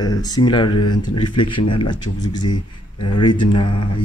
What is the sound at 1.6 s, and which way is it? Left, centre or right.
Speech, left.